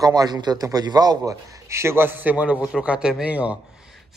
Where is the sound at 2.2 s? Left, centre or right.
Right.